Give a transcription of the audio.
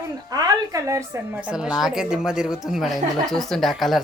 All colours అన్నమాట. అసలు నాకే దిమ్మ తిరుగుతుంది మేడం ఇందులో చూస్తుంటే ఆ కలర్.